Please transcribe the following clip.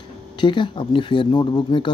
ठीक है, अपनी फेयर नोटबुक में कर।